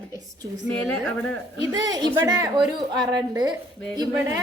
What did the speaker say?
Choose. മേലെ അവിടെ. ഇത് ഇവിടെ ഒരു അറുണ്ട്, ഇവിടെ.